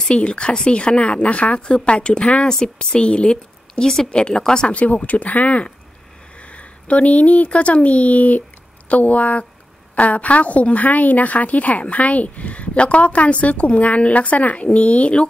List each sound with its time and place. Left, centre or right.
0.0 s speech: left
3.8 s a woman's voice: centre
4.6 s a woman's voice: left